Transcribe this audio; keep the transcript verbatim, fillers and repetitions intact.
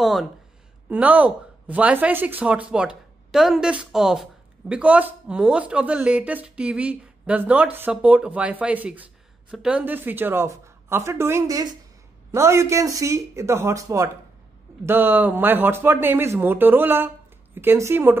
On. Now Wi-Fi six hotspot, turn this off because most of the latest T V does not support Wi-Fi six. So turn this feature off. After doing this, now you can see the hotspot. The my hotspot name is Motorola. You can see Motorola.